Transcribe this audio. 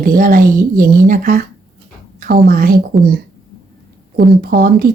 หรืออะไรอย่างนี้นะคะ เข้ามาให้คุณ คุณพร้อมที่